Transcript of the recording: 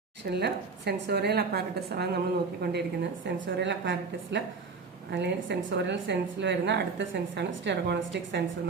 Sensorial apparatus ആണ് നമ്മൾ നോക്കിക്കൊണ്ടിരിക്കുന്നത്. Sensorial അപ്പാരറ്റസിൽ അല്ലെങ്കിൽ സെൻസോറിയൽ സെൻസിൽ വരുന്ന അടുത്ത സെൻസാണ് സ്റ്റെറഗോണസ്റ്റിക് സെൻസ് എന്ന്.